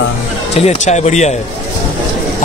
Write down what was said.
चलिए, अच्छा है, बढ़िया है।